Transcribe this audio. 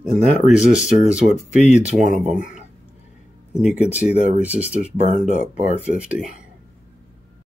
And that resistor is what feeds one of them. And you can see that resistor's burned up, R50.